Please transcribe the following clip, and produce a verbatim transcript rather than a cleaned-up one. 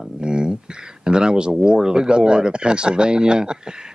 Mm-hmm. And then I was a ward of the court of Pennsylvania.